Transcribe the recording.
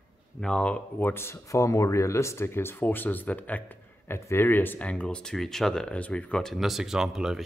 Now, what's far more realistic is forces that act at various angles to each other, as we've got in this example over